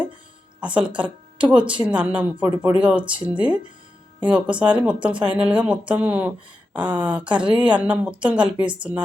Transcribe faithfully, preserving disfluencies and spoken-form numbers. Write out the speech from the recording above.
అసలు కరెక్ట్గా వచ్చింది అన్నం, పొడి పొడిగా వచ్చింది. ఇంకొకసారి మొత్తం ఫైనల్గా మొత్తం కర్రీ అన్నం మొత్తం కలిపేస్తున్నా.